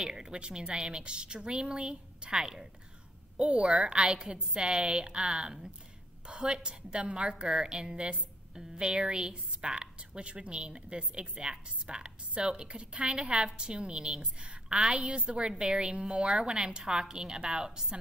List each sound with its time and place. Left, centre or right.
0.0 s a woman's voice: centre
3.3 s a woman's voice: right